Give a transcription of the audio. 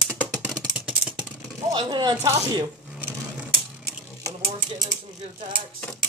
Oh, I landed on top of you. Minoboros getting in some good attacks.